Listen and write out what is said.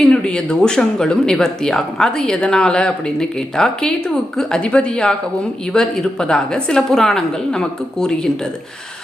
தோஷங்களும் நிவர்த்தியாகும். அது எதனால அப்படின்னு கேட்டால், கேதுவுக்கு அதிபதியாகவும் இவர் இருப்பதாக சில புராணங்கள் நமக்கு கூறுகின்றது.